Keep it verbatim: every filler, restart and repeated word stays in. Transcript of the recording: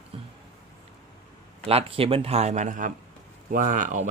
รัด cable tie มานะครับ ว่าออกมา